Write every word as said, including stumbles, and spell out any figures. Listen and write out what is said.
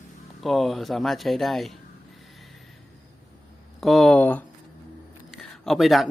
ก็สามารถใช้ได้ ก็ เอาไปดัก